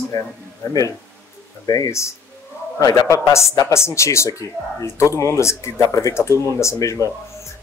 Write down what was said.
É mesmo. É bem isso. Não, e dá pra sentir isso aqui. E todo mundo, dá pra ver que tá todo mundo nessa mesma.